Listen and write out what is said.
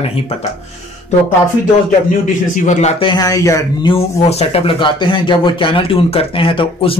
नहीं पता। तो काफ़ी दोस्त जब new dish receiver लाते हैं या न्यू वो सेटअप लगाते हैं, जब वो चैनल ट्यून करते हैं तो उस।